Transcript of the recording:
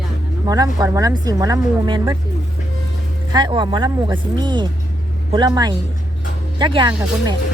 หมอลำก่อนหมอลำสิ่งหมอลำหมูแมนเบิด ค่ายออกหมอลำหมูกับซิมี ผลไม้ จักอย่างค่ะคุณแม่